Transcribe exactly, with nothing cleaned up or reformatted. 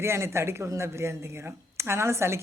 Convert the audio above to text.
பிரியாணி தடிக்க இருந்தால் பிரியாணி திங்கிறோம். அதனால் சலிக்க.